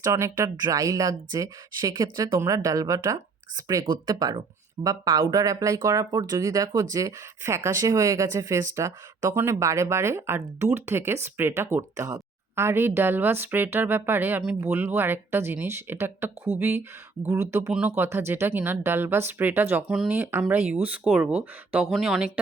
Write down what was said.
অনেকটা ড্রাই লাগছে, সেক্ষেত্রে তোমরা ডালবাটা স্প্রে করতে পারো। বা পাউডার অ্যাপ্লাই করার পর যদি দেখো যে ফ্যাকাশে হয়ে গেছে ফেসটা, তখন বারে বারে আর দূর থেকে স্প্রেটা করতে হবে। আর এই ডালবা স্প্রেটার ব্যাপারে আমি বলবো আরেকটা জিনিস, এটা একটা খুবই গুরুত্বপূর্ণ কথা, যেটা কিনা ডালবা স্প্রেটা যখনই আমরা ইউজ করব তখনই অনেকটা।